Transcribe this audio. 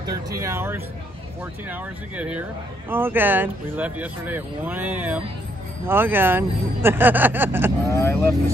13 hours, 14 hours to get here. Oh, good. We left yesterday at 1 a.m. Oh, good. I left this